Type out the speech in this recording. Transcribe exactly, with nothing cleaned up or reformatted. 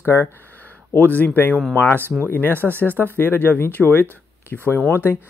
O desempenho máximo. E nessa sexta-feira, dia vinte e oito, que foi ontem,